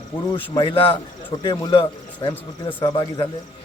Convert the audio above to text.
पुरुष, महिला, छोटे मुलं स्वयंस्फूर्तीने सहभागी झाले.